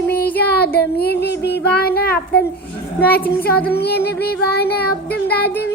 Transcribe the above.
Aldım, yeni bir bahane yaptım. Dertimi çaldım, yeni bir bahane yaptım. Derdim.